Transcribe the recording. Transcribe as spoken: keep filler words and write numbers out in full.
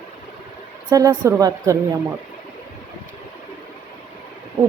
चला सुरुवात करूया मग.